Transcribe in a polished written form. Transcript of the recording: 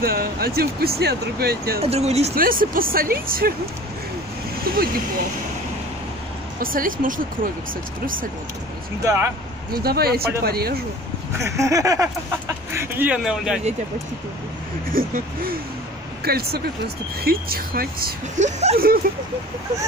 Да, один вкуснее, а другой нет. А другой листик. Но если посолить, то будет неплохо. Посолить можно крови, кстати, кровь соленая. Да. Ну давай я тебе порежу. Вены, блядь. Я тебя почти. Кольцо как раз тут хить-хать.